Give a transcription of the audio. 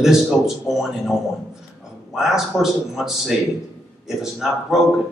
The list goes on and on. A wise person once said, if it's not broken,